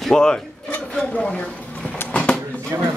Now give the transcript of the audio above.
Why? Keep the film going here.